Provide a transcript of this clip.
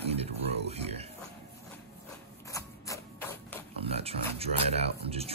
End of the road here. I'm not trying to dry it out. I'm just